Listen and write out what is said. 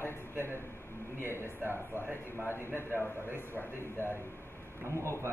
پێ نییە ئێستا سەڵاحیەتی مادی نەدراوەتە ڕئیسی وحدەی ئیداری هەموو ئەو.